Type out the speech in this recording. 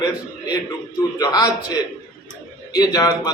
એ ડૂબતું જહાજ છે, એ જહાજમાં.